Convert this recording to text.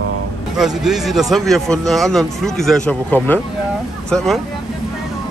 Also Daisy, das haben wir von einer anderen Fluggesellschaft bekommen, ne? Ja. Zeig mal.